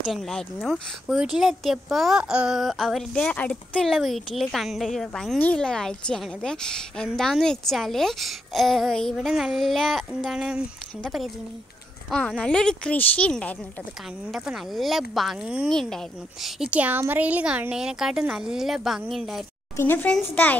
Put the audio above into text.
ഉണ്ടായിരുന്നു. വീട്ടിലെത്തിയപ്പോൾ അവരുടെ അടുത്തുള്ള വീട്ടിൽ കണ്ടൊരു ഭംഗിയുള്ള കാഴ്ചയാണിത്. എന്താണെന്ന് വെച്ചാൽ ഇവിടെ നല്ല എന്താ പറയുക ഇതിന്, നല്ലൊരു കൃഷി ഉണ്ടായിരുന്നു കേട്ടോ. അത് കണ്ടപ്പോൾ നല്ല ഭംഗിയുണ്ടായിരുന്നു. ഈ ക്യാമറയിൽ കാണുന്നതിനെക്കാട്ടും നല്ല ഭംഗിയുണ്ടായിരുന്നു. പിന്നെ ഫ്രണ്ട്സ്, ഇതാ.